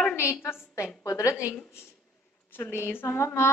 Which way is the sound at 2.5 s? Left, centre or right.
Left.